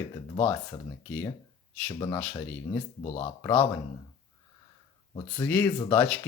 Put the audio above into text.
Два сірники, щоб наша рівність була правильною. У цієї задачки.